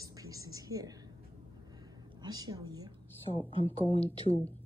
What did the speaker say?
Pieces here. I'll show you. So I'm going to